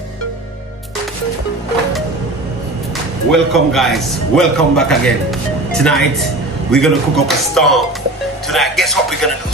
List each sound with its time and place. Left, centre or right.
3.3 s speech: centre